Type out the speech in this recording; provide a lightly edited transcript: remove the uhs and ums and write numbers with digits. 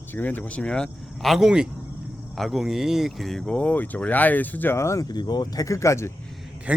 지금 현재 보시면 아궁이 그리고 이쪽으로 야외 수전 그리고 데크까지.